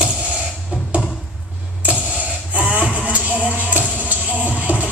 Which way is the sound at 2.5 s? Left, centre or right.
Right.